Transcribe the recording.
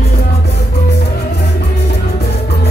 (no speech)